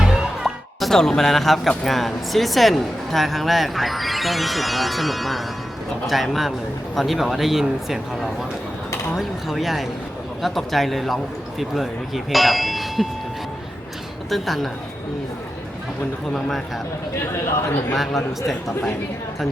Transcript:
ก็จบลงไปแล้วนะครับกับงาน Citizen ไทยครั้งแรกครับ ก็รู้สึกว่าสนุกมากครับตกใจมากเลย ตอนที่แบบว่าได้ยินเสียงเขาร้องว่าแบบอ๋ออยู่เขาใหญ่ ก็ตกใจเลยร้องฟลิปเลยเมื่อกี้เพลงดับ ก็ตื้นตันอ่ะขอบคุณทุกคนมาก ๆ ครับ สนุกมากเราดู stage ต่อไป